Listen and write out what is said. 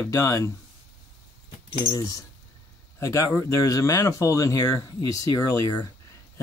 I've done is there's a manifold in here you see earlier, and